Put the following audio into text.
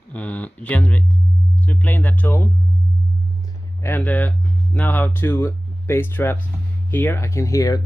Generate. So we're playing that tone, and now I have two bass traps here. I can hear.